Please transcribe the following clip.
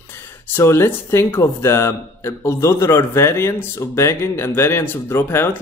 So let's think of although there are variants of bagging and variants of dropout,